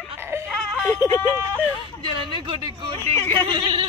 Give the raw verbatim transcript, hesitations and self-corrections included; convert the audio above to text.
Jalannya godek-godek.